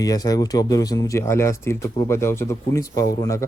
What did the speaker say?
या सगळ्या गोष्टी ऑब्झर्वेशन तुमची आल्या असतील तर कृपया त्या औषधं कुणीच वापरू नका.